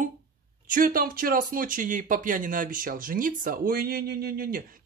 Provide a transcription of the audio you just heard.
Че я там вчера с ночи ей по пьяни наобещал? Жениться? Ой, не-не-не-не-не.